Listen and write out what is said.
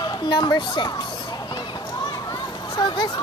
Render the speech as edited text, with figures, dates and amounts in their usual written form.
Number 6. So this